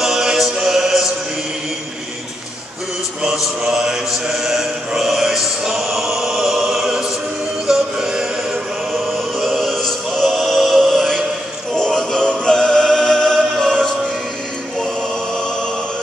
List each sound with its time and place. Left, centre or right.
0.0 s music: centre
3.2 s mantra: centre
4.3 s chant: centre
7.6 s music: centre
9.4 s choir: centre
11.7 s music: centre
12.9 s choir: centre